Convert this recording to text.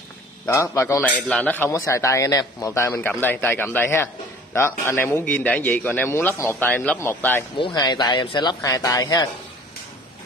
Đó, và con này là nó không có xài tay anh em, một tay mình cầm đây, tay cầm đây ha. Đó, anh em muốn ghim để gì, còn anh em muốn lắp một tay em lắp một tay, muốn hai tay em sẽ lắp hai tay ha.